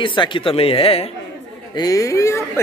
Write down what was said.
Isso aqui também é? Ih, rapaz.